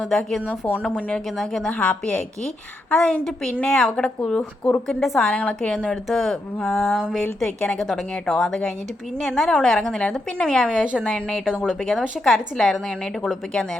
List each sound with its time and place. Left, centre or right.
0.3 s a woman's voice: centre
0.7 s a woman's voice: centre
1.4 s a woman's voice: centre
1.8 s a woman's voice: centre
4.9 s a woman's voice: centre
5.2 s a woman's voice: centre
6.6 s a woman's voice: centre
7.9 s a woman's voice: centre
11.4 s a woman's voice: centre